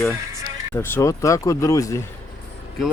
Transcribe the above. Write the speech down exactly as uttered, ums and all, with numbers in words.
Так що отак от, друзі.